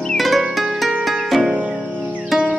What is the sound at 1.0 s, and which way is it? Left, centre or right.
Harp, centre.